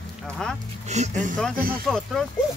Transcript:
Ajá. Entonces nosotros.